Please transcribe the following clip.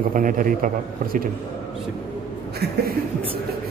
Tanggapannya dari Bapak Presiden. Sip.